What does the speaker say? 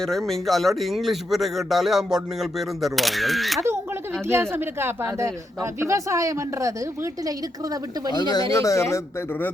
பேரையும் இங்க அல்லாட்டி இங்கிலீஷ் பேரை கேட்டாலே அவன் பொட்டனிக்கல் பேரும் தருவாங்க. அது உங்களுக்கு வித்தியாசம் இருக்கா? அப்ப அந்த விவசாயம்ன்றது வீட்டுல இருக்கிறத விட்டு வெளியில அது எங்கட வரைக்க.